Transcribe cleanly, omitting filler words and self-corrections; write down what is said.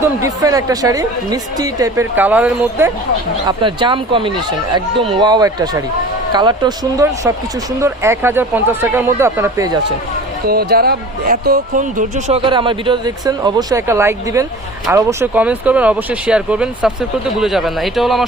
একদম ডিফারেন্ট একটা শাড়ি, মিষ্টি টাইপের কালারের মধ্যে আপনার জাম কম্বিনেশন, একদম ওয়াও একটা শাড়ি। কালারটাও সুন্দর, সব কিছু সুন্দর। 1050 টাকার মধ্যে আপনারা পেয়ে যাচ্ছেন। তো যারা এতক্ষণ ধৈর্য সহকারে আমার ভিডিও দেখছেন, অবশ্যই একটা লাইক দিবেন, আর অবশ্যই কমেন্টস করবেন, অবশ্যই শেয়ার করবেন, সাবস্ক্রাইব করতে ভুলে যাবেন না। এটা হলো আমার।